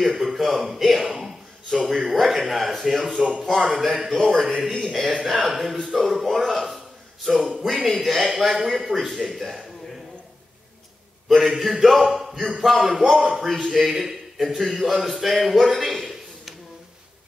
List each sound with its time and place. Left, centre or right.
0.0 s speech: centre
1.0 s a man's voice: centre
1.9 s speech: centre
11.2 s speech: centre
13.7 s a man's voice: centre